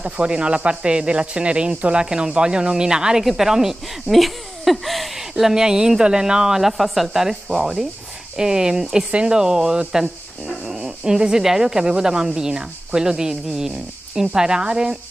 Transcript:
Fuori, no, la parte della Cenerentola che non voglio nominare, che però la mia indole, no, la fa saltare fuori. E, essendo un desiderio che avevo da bambina, quello di imparare.